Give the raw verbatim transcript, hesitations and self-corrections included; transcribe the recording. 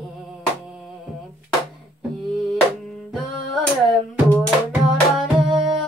힘든 불멸하는.